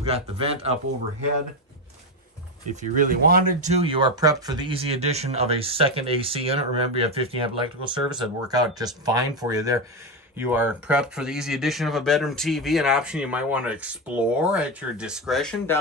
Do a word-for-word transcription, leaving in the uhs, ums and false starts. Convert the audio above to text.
Got the vent up overhead. If you really wanted to, you are prepped for the easy addition of a second A C unit. Remember, you have fifteen amp electrical service. That'd work out just fine for you there. You are prepped for the easy addition of a bedroom T V, an option you might want to explore at your discretion. Down